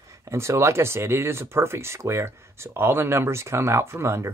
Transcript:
And so, like I said, it is a perfect square, so all the numbers come out from under.